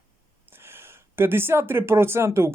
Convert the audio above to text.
53%